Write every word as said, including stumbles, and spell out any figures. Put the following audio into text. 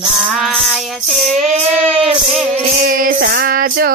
છે રે. એ સાચો.